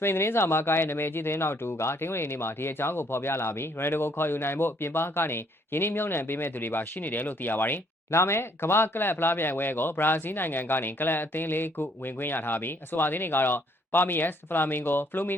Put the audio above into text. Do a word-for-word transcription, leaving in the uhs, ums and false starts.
ပိန်သတင်းစာမာကာရဲ့နာမည်ကြီးသတင်းထောက်တူကတနင်္ဂနွေနေ့မှာဒီအကြောင်းကိုဖော်ပြလာပြီးရိုနယ်ဒိုကိုခေါ်ယူနိုင်ဖို့ပြင်ပကနေရင်းနှီးမြှုပ်နှံပေးမဲ့သူတွေပါရှိနေတယ်လို့သိရပါတယ်။လာမယ့်ကမ္ဘာကလပ်ဖလားပြိုင်ပွဲကိုဘရာဇီးနိုင်ငံကနေကလပ်အသင်းလေးခုဝင်ခွင့်ရထားပြီးအဆိုပါအသင်းတွေကတော့ပါမီယက်စ်၊ဖလာမင်ဂို၊ဖလူမီ